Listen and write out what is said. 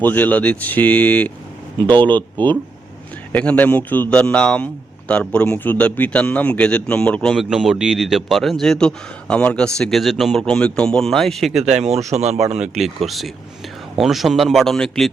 উপজেলা দিচ্ছি দৌলতপুর। এখানটায় মুক্তিযোদ্ধার নাম, তারপরে মুক্তিযোদ্ধার পিতার নাম, গেজেট নম্বর, ক্রমিক নম্বর দিয়ে দিতে পারেন। যেহেতু আমার কাছে গেজেট নম্বর, ক্রমিক নম্বর নাই, সেক্ষেত্রে আমি অনুসন্ধান বাটনে ক্লিক করছি। অনুসন্ধান বাটনে ক্লিক।